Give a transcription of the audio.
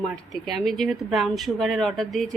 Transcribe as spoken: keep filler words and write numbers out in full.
Mart থেকে। আমি যেহেতু ব্রাউন সুগারের অর্ডার দিয়েছি।